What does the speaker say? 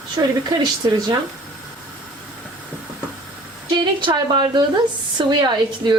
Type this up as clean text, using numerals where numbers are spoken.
Şöyle bir karıştıracağım. Çeyrek çay bardağı da sıvı yağ ekliyorum.